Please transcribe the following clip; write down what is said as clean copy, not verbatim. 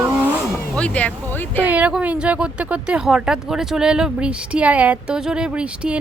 ওই দেখো, ওই তো এরকম এনজয় করতে করতে হঠাৎ করে চলে এলো বৃষ্টি, আর এত জোরে বৃষ্টি।